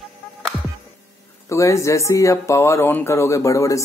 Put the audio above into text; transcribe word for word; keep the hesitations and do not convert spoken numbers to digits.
तो गाइस जैसे ही आप पावर ऑन करोगे बड़े बड़े।